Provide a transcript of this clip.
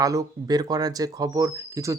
আলু বের করার যে খবর, কিছু।